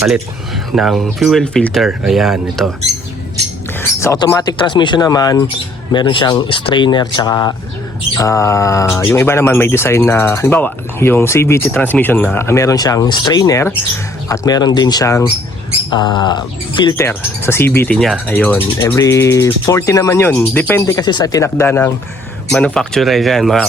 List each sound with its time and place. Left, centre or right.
0.7 s speech: centre
3.8 s speech: centre